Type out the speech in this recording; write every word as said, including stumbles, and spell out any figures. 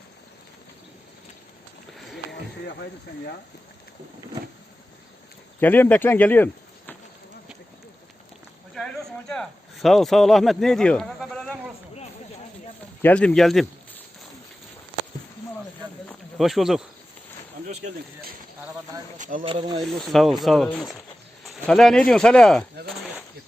Şey yapaydın sen ya. Geliyorum, beklen geliyorum. Hoca hayırlı olsun hoca. Sağ ol sağ ol Ahmet, ne diyor? Geldim geldim. Hoş bulduk. Amca hoş geldin. Allah arabana hayırlı olsun. Sağ ol sağ ol. Salih ne diyorsun Salih? Ne zaman?